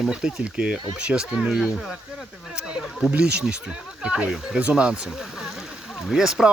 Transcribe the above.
Перемогти тільки общественною публічністю, такою, резонансом. Ну, є справа.